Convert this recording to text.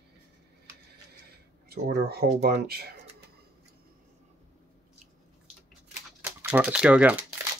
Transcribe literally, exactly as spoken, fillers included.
To order a whole bunch. All right, let's go again.